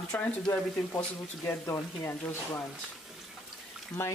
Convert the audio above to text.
I'm trying to do everything possible to get done here and just go and mind.